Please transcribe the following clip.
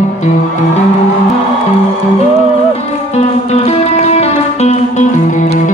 (no speech)